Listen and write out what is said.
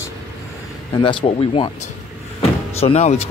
And that's what we want. So now let's go.